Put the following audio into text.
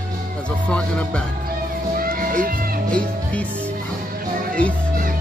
Has a front and a back. Eighth piece, eighth.